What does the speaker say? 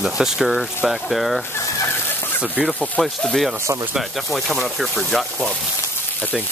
The Fisker's back there. It's a beautiful place to be on a summer's night. Definitely coming up here for Yacht Club. I think.